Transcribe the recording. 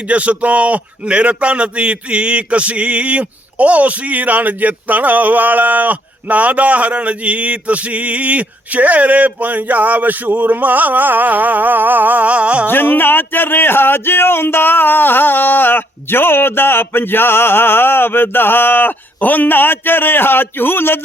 جس توں نردھن دی دھیک سی، اوہ سی رن جتن والا، ناں دا رنجیت سی، شیرِ پنجاب سورما۔ جنا چر رہیا جیوندا جودھا پنجاب دا، اونا چر رہیا جھولدا۔